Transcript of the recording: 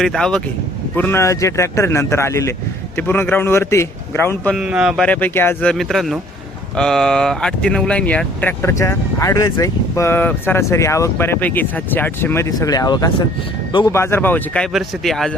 आवक आहे. पूर्ण जे ट्रॅक्टर नंतर आलेले ते पूर्ण ग्राउंडवरती. ग्राउंड पण बऱ्यापैकी आज मित्रांनो 8 ते 9 लाईन या ट्रॅक्टरच्या आडवेच आहे. सरासरी आवक बऱ्यापैकी 700-800मध्ये सगळे आवक असेल. बघू बाजारभावाची काय परिस्थिती आज.